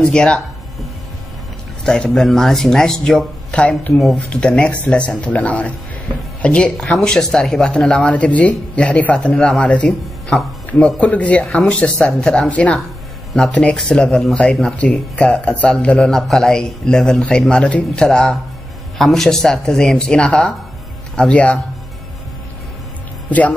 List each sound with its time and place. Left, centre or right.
0.0 s speech: centre
1.9 s speech: centre
3.5 s speech: centre
11.4 s speech: centre
13.7 s speech: centre